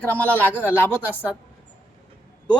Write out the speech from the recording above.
क्रमाला लाभत असतात.